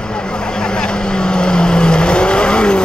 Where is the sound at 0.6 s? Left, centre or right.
Left.